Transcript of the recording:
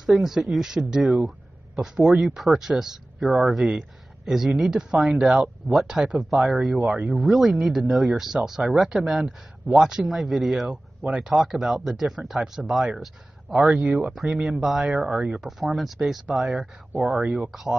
Things that you should do before you purchase your RV is you need to find out what type of buyer you are. You really need to know yourself. So I recommend watching my video when I talk about the different types of buyers. Are you a premium buyer? Are you a performance-based buyer? Or are you a cost?